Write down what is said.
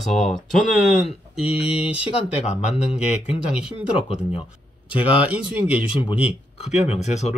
저는 이 시간대가 안 맞는 게 굉장히 힘들었거든요. 제가 인수인계 해주신 분이 급여 명세서를